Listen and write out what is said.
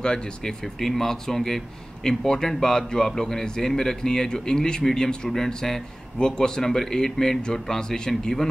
जिसके 15 मार्क्स होंगे। इंपॉर्टेंट बात जो आप लोगों ने ज़हन में रखनी है, जो English medium students हैं वो क्वेश्चन नंबर 8 में जो ट्रांसलेशन गिवन।